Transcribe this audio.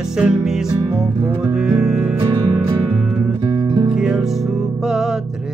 Es el mismo poder que el su Padre.